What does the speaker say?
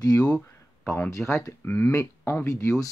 Vidéo, pas en direct, mais en vidéo.